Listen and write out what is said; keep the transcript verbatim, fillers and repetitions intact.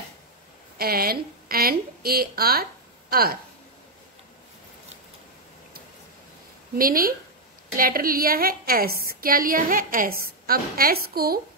N and A R R. मैंने letter लिया है एस। क्या लिया है? एस। अब एस को।